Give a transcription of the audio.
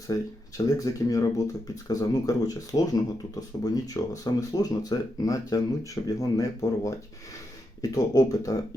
Цей чоловік, з яким я працював, підсказав. Ну, коротше, сложного тут особо нічого. Саме сложно — це натягнути, щоб його не порвати. І то опыта.